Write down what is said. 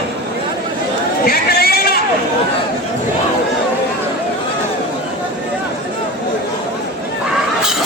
కేకలయ్యాలా?